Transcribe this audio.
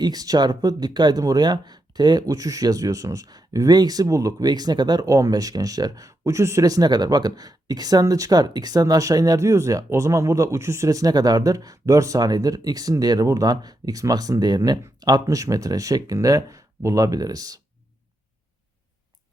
X çarpı, dikkat edin buraya, T uçuş yazıyorsunuz. Vx'i bulduk. Vx ne kadar? 15 gençler. Uçuş süresi ne kadar? Bakın 2 saniyede çıkar, 2 saniyede aşağı iner diyoruz ya. O zaman burada uçuş süresi ne kadardır? 4 saniyedir. X'in değeri buradan X max'ın değerini 60 metre şeklinde bulabiliriz.